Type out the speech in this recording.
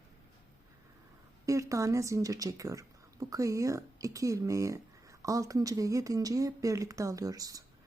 Bir tane zincir çekiyorum. Bu kıyıyı iki ilmeği 6. ve 7.'yi birlikte alıyoruz.